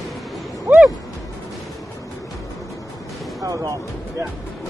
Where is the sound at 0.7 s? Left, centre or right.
Right.